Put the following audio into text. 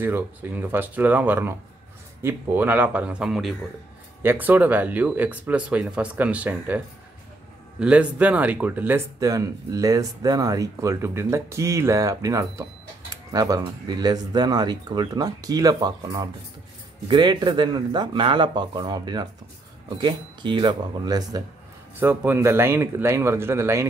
0. So இங்கே ஃபஸ்ட்டில் தான் வரணும். இப்போது நல்லா பாருங்கள், சம் முடிய போகுது. எக்ஸோட value X plus Y, இந்த first constraint less than or equal to, less than or equal to இப்படி இருந்தால் கீழே அப்படின்னு அர்த்தம். நல்லா பாருங்கள், இப்படி less than R equal டுனா கீழே பார்க்கணும் அப்படின்னு அர்த்தம். கிரேட்டர் தென் இருந்தால் மேலே பார்க்கணும் அப்படின்னு அர்த்தம். ஓகே, கீழே பார்க்கணும், less than. So இப்போ இந்த லைனுக்கு லைன் வரைஞ்சிட்டு அந்த லைனுக்கு.